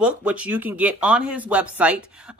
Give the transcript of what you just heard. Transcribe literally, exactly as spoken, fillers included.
Book, which you can get on his website.